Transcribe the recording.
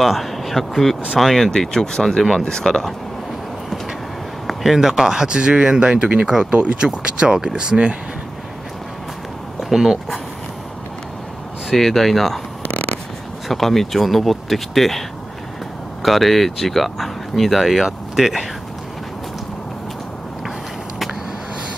103円で1億3000万ですから、円高80円台の時に買うと1億切っちゃうわけですね。この盛大な坂道を登ってきて、ガレージが2台あって、